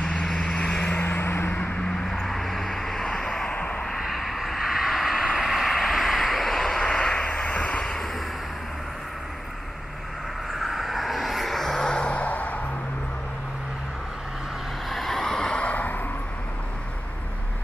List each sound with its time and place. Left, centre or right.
0.2 s vehicle: centre
0.9 s vehicle: left
1.9 s vehicle: centre
3.5 s vehicle: left
4.0 s vehicle: centre
6.8 s vehicle: centre
10.5 s vehicle: centre; by 12.5 s left
14.9 s vehicle: centre
15.5 s vehicle: left